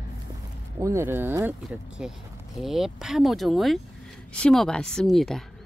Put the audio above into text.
오늘은 이렇게 대파 모종을 심어봤습니다.